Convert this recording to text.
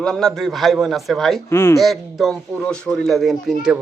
বললাম না দুই ভাই বোন আছে ভাই, একদম পুরো শরীরে দেখেন প্রিন্টে।